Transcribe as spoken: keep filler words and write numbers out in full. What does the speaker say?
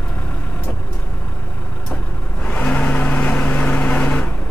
(no speech)